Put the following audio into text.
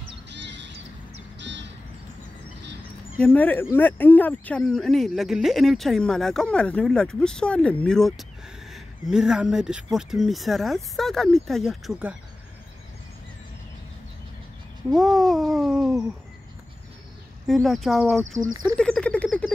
እኛ ብቻ፣ እኔ ለግሌ እኔ ብቻ የማላውቀው ማለት ነው። ሁላችሁ ብዙ ሰው አለ የሚሮጥ፣ የሚራመድ፣ ስፖርት የሚሰራ እዛ ጋር የሚታያችሁ ጋር። Wow! ይላችሁ አበባዎቹ ሁሉ ፍንድቅድቅድቅድቅ።